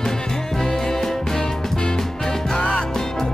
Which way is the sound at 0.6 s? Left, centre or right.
Centre.